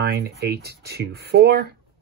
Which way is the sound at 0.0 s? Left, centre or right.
Right.